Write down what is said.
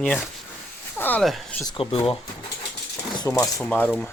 Ale wszystko było summa summarum.